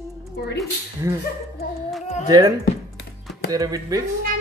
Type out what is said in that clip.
Already? Jaden, तेरे वीटबिक्स।